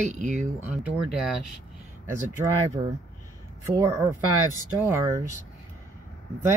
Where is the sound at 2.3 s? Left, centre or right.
Centre.